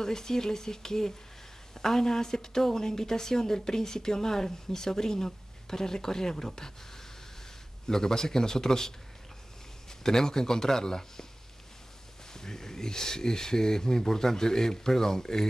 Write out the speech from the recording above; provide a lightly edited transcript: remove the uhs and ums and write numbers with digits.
Decirles es que Ana aceptó una invitación del príncipe Omar, mi sobrino, para recorrer Europa. Lo que pasa es que nosotros tenemos que encontrarla. Es muy importante. Perdón.